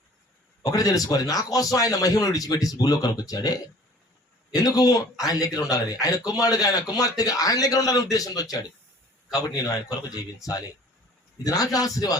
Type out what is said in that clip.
ఒకటి తెలుసుకోవాలి, నా కోసం ఆయన మహిమను విడిచిపెట్టేసి భూలోకానికి వచ్చాడే. ఎందుకు? ఆయన దగ్గర ఉండాలని, ఆయన కుమారుడుగా, ఆయన కుమార్తెగా ఆయన దగ్గర ఉండాలని ఉద్దేశంతో వచ్చాడు. కాబట్టి నేను ఆయన కొరకు జీవించాలి. ఇది నాకు ఆశీర్వాదం.